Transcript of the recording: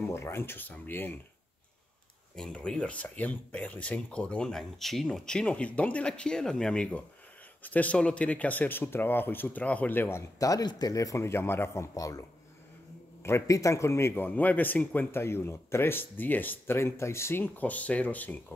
Ranchos también. En Riverside, en Perris, en Corona, en Chino, Chino Hill, donde la quieras, mi amigo. Usted solo tiene que hacer su trabajo y su trabajo es levantar el teléfono y llamar a Juan Pablo. Repitan conmigo, 951-310-3505.